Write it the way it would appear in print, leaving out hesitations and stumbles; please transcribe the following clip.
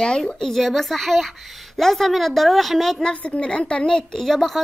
أيوة، إجابة صحيحة. ليس من الضروري حماية نفسك من الإنترنت. إجابة خاطئة.